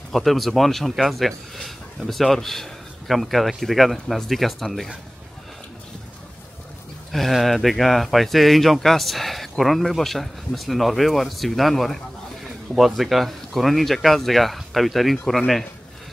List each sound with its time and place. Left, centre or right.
0.1 s speech: centre
7.1 s speech: centre